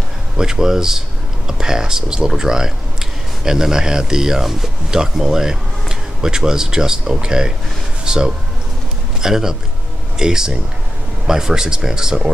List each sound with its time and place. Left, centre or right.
0.4 s speech: centre